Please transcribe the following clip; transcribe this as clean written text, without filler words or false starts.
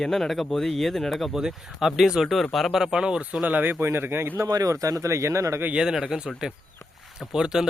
என்ன நடக்க போகுது, ஏது நடக்க போகுது அப்படின்னு சொல்லிட்டு ஒரு பரபரப்பான ஒரு சூழலாகவே போயின்னு இருக்கேன். இந்த மாதிரி ஒரு தருணத்தில் என்ன நடக்கும் ஏது நடக்குன்னு சொல்லிட்டு பொறுத்து வந்து.